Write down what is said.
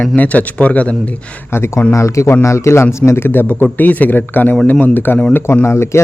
వెంటనే చచ్చిపోరు కదండి. అది కొన్నాళ్ళకి కొన్నాళ్ళకి లంగ్స్ మీదకి దెబ్బ కొట్టి సిగరెట్ కానివ్వండి, మందు కానివ్వండి, కొన్నాళ్ళకి.